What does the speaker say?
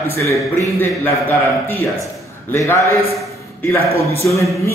Y se les brinde las garantías legales y las condiciones.